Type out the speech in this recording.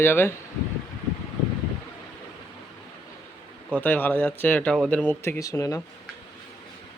যাবে। কোথায় ভাড়া যাচ্ছে এটা ওদের মুখ থেকে শুনে নাও।